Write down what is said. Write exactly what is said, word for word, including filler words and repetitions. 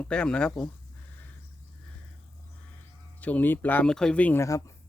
แต้มนะครับผม ช่วงนี้ปลาไม่ค่อยวิ่งนะครับ